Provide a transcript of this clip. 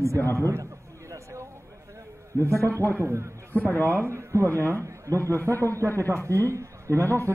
Il perd un peu. Le 53 est au rond. C'est pas grave, tout va bien. Donc le 54 est parti. Et maintenant c'est